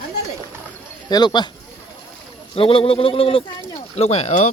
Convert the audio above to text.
เฮ้ย ลุกไป ลุก ลุก ลุก ลุก ลุก ลุก ลุกมา โอ